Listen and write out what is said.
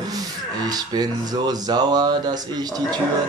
Ich bin so sauer, dass ich die Tür